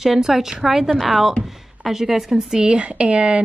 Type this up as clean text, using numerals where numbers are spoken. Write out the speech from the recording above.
So I tried them out, as you guys can see, and